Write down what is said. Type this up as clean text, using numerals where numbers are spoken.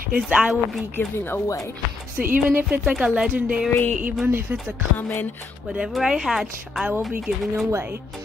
is I will be giving away. So even if it's like a legendary, even if it's a common, whatever I hatch, I will be giving away.